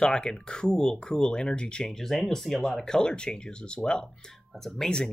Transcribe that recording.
Talking cool, cool energy changes, and you'll see a lot of color changes as well. That's amazing.